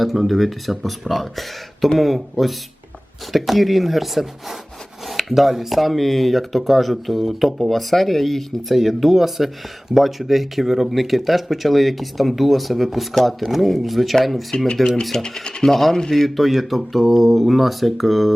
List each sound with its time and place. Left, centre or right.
0.0 s speech: centre
15.2 s speech: left
15.6 s speech: centre
16.2 s speech: centre